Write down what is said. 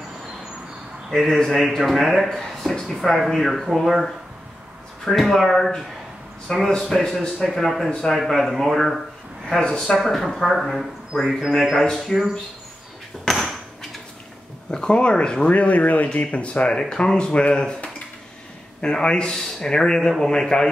It is a Dometic 65-liter cooler. It's pretty large. Some of the space is taken up inside by the motor. It has a separate compartment where you can make ice cubes. The cooler is really, really deep inside. It comes with an area that will make ice.